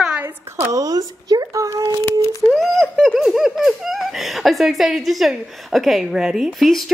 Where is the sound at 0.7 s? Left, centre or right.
Right.